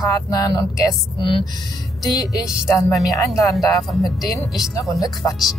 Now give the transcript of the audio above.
Partnern und Gästen, die ich dann bei mir einladen darf und mit denen ich eine Runde quatschen.